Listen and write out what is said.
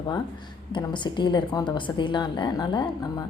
இங்கே நம்ம சிட்டியில் இருக்கோம், அந்த வசதியெலாம் இல்லை. அதனால் நம்ம.